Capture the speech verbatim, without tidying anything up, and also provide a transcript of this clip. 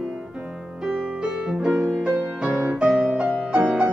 (no speech)